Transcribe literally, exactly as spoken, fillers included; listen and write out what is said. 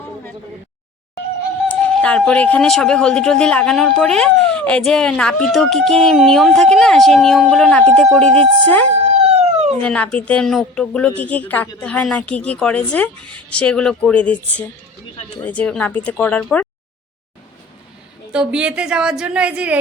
তারপর এখানে সবে হলদি টলদি লাগানোর পরে এই যে নাপিতও কী কী নিয়ম থাকে না, সেই নিয়মগুলো নাপিতে করে দিচ্ছে। এই যে নাপিতের নখ টোকগুলো কী কী কাটতে হয় না কি কি করে যে সেগুলো করে দিচ্ছে। তো এই যে নাপিতে করার পর তো বিয়েতে যাওয়ার জন্য এই যে।